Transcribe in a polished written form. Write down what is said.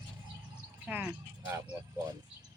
ค่ะ ภาพงวดก่อน